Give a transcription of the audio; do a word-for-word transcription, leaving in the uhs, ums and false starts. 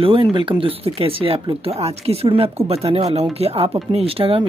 Hello and welcome दोस्तों, कैसे हैं आप लोग। तो आज की इस वीडियो में आपको बताने वाला हूं कि आप अपने इंस्टाग्राम।